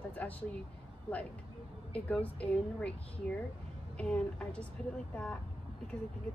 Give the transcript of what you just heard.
That's actually like, it goes in right here, and I just put it like that because I think it's